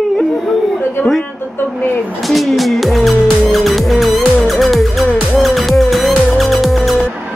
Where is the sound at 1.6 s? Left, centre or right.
Left.